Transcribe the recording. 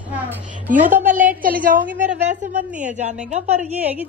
यूं तो मैं लेट चली जाऊंगी, मेरा वैसे मन नहीं है जाने का, पर ये है कि।